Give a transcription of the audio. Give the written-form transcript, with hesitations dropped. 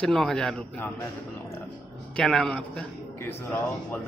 9,000 रुपये। हाँ, मैं तो 9,000। क्या नाम है आपका? केशवराव।